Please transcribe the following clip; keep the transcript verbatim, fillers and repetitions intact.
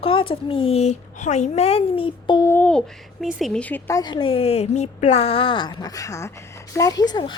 ก็จะมีหอยเม่น มีปู มีสิ่งมีชีวิตใต้ทะเล มีปลานะคะ และที่สำ